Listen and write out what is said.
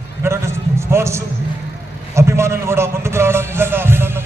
ఇక్కడ స్పోర్ట్స్ అభిమానులు కూడా ముందుకు రావడం నిజంగా అభినందన.